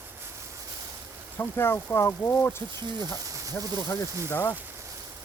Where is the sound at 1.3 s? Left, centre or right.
Left.